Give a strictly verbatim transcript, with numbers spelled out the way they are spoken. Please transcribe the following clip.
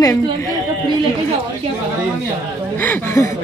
Free लेके जाओ और क्या।